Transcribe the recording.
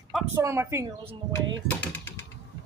Oh, sorry, my finger was in the way.